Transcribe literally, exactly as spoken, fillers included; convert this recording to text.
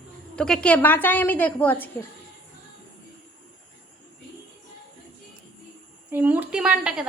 তোকে কে বাঁচায় আমি দেখবো আজকে। এই মূর্তিমানটাকে।